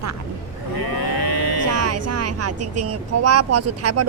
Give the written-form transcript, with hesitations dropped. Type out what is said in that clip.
ศาล ใช่ใช่ค่ะ จริง ๆ เพราะว่าพอสุดท้ายพอ